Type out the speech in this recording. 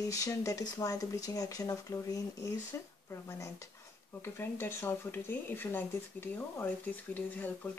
That is why the bleaching action of chlorine is permanent. Okay friend, that's all for today. If you like this video or if this video is helpful